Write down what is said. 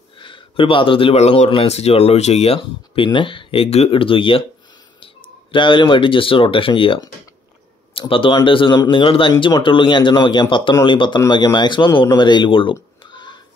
ഒരു പാത്രത്തിൽ വെള്ളം കോരുന്നതനുസരിച്ച് വെള്ളം ഒഴിച്ച് വയ്ക്കുക. പിന്നെ എഗ്ഗ് എടുത്ത് വയ്ക്കുക. രാവിലെയും വൈകിട്ട് ജസ്റ്റ് റൊട്ടേഷൻ ചെയ്യുക. 10-12 ദിവസം നിങ്ങളുടെ അടുത്ത് 5 മുട്ട ഉള്ളെങ്കിൽ 5 എണ്ണം വയ്ക്കാം, 10 എണ്ണം ഉള്ളെങ്കിൽ 10 എണ്ണം വയ്ക്കാം. മാക്സിമം 100 എണ്ണം വരെ അതിൽ കൊള്ളും.